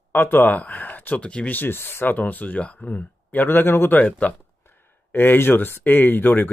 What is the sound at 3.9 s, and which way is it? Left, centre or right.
Speech, centre.